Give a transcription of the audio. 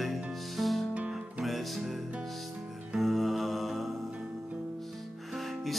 6 meses de más. Y